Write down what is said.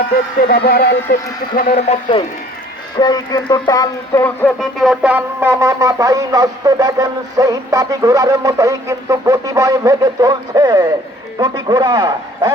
দেখতে পাবো আর অল্প কিছুক্ষণের মধ্যেই। সেই কিন্তু টান চলছে, দ্বিতীয় টান, মামা মাথাই নষ্ট। দেখেন সেই তাঁতি ঘোড়ার মতোই কিন্তু গতিময় ভেগে চলছে দুটি ঘোড়া।